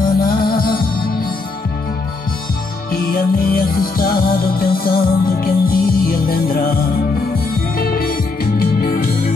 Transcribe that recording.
Y ya me he asustado pensando que un día vendrá.